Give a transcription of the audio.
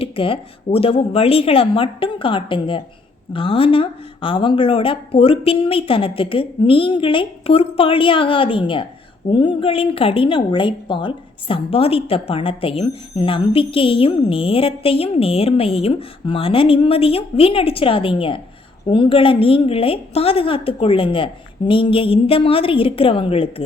இருக்க உதவும் வழிகளை மட்டும் காட்டுங்க. ஆனால் அவங்களோட பொறுப்பின்மைத்தனத்துக்கு நீங்களே பொறுப்பாளியாகாதீங்க. உங்களின் கடின உழைப்பால் சம்பாதித்த பணத்தையும் நம்பிக்கையையும் நேரத்தையும் நேர்மையையும் மன நிம்மதியும் வீணடிச்சிடாதீங்க. உங்களை நீங்களே பாதுகாத்து கொள்ளுங்க. நீங்கள் இந்த மாதிரி இருக்கிறவங்களுக்கு.